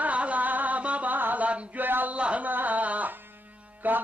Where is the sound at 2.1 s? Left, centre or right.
Right.